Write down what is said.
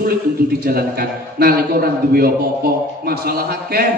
Sulit untuk dijalankan. Nalika ora duwe apa-apa, masalah akeh.